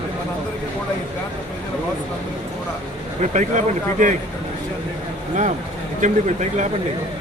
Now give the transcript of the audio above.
మనందరికీ కూడా, ఈ ప్రాంత ప్రజల వాసులందరికీ కూడా పైకి లేపండి పీటీఐ. విషయాన్ని హెచ్ఎండి పైకి లేపండి.